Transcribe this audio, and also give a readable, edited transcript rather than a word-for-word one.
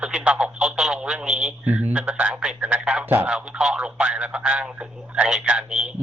สือพิมพ์บางกอกโพสต์ก็ลงเรื่องนี้เป็นภาษาอังกฤษนะครับวิเคราะห์ลงไปแล้วก็อ้างถึงเหตุการณ์นี้